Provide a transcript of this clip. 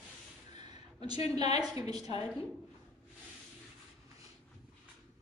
Und schön Gleichgewicht halten.